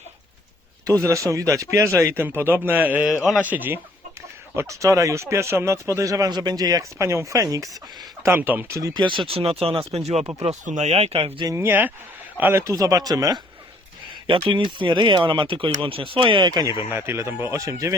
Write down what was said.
Tu zresztą widać pierze i tym podobne. Ona siedzi. Od wczoraj już pierwszą noc podejrzewam, że będzie jak z panią Feniks tamtą, czyli pierwsze 3 noce ona spędziła po prostu na jajkach, w dzień nie, ale tu zobaczymy. Ja tu nic nie ryję, ona ma tylko i wyłącznie swoje jajka, nie wiem nawet ile tam było, 8, 9.